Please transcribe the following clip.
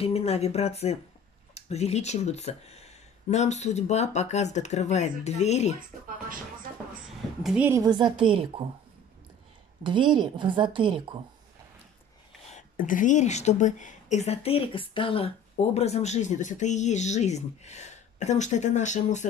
Времена вибрации увеличиваются. Нам судьба показывает, открывает двери. Двери в эзотерику. Двери в эзотерику. Двери, чтобы эзотерика стала образом жизни. То есть это и есть жизнь. Потому что это наша мусор.